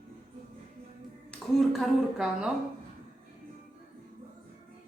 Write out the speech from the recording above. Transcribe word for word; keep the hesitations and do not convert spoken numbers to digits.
Kurka rurka, no.